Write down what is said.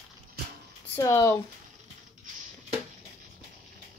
So.